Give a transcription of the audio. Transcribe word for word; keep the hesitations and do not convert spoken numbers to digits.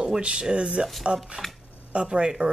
Which is up, upright or